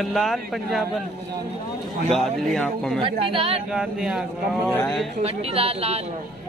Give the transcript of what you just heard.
लाल पंजाबन। गादली आंखों में। गादली आंखों में। पट्टीदार लाल।